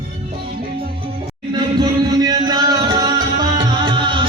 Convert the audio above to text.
ಪುಣ್ಯನಾಮ.